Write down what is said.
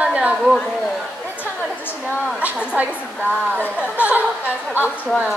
이라고 네, 해창을 해주시면 감사하겠습니다. 네. 한번 해볼까요? 아, 좋아요.